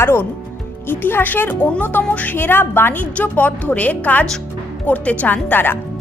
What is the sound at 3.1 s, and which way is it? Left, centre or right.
A woman's voice, left.